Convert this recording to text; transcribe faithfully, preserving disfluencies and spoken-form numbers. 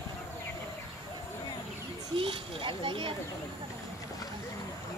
এক জায়গায়।